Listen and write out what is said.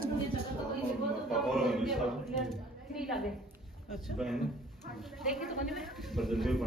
नहीं लगे। अच्छा। देखी तो कोनी मैं।